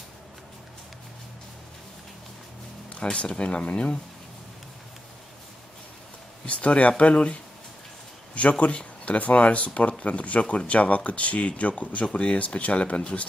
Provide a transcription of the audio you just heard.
Hai să revenim la meniu. Istorie, apeluri, jocuri. Telefonul are suport pentru jocuri Java, cât și jocuri speciale pentru